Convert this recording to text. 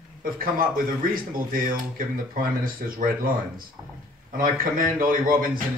Have come up with a reasonable deal given the Prime Minister's red lines. And I commend Ollie Robbins and